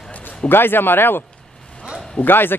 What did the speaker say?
O gás é amarelo? O gás aqui.